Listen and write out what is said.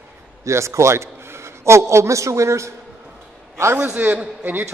Yes, quite. Oh, Mr. Winters, I was in and you